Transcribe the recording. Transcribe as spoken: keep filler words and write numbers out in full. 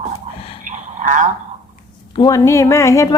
เอา งวดนี้แม่เฮ็ด